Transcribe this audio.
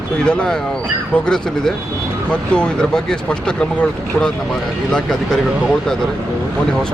So ಇದೆಲ್ಲ ಪ್ರೋಗ್ರೆಸ್ಸಲ್ಲಿದೆ ಮತ್ತು ಇದರ ಬಗ್ಗೆ ಸ್ಪಷ್ಟ ಕ್ರಮಗಳು ಕೂಡ ನಮ್ಮ ಇಲಾಖೆ ಅಧಿಕಾರಿಗಳು ತಗೊಳ್ತಾ ಇದ್ದಾರೆ. ಮೊನ್ನೆ ಹೊಸ.